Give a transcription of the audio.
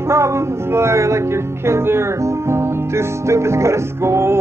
Problems like your kids are too stupid to go to school.